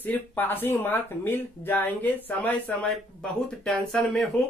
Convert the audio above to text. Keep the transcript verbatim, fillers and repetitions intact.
सिर्फ passing mark मिल जाएंगे। समय समय बहुत टेंशन में हूँ।